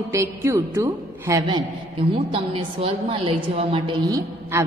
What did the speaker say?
Take you to heaven, કે હું તમને સ્વર્ગમાં લઈ જવા માટે અહીં.